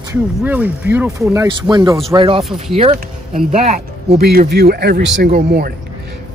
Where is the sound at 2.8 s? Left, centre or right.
Centre.